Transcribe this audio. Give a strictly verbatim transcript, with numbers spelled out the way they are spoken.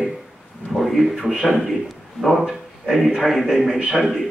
For it to send it, not any time they may send it.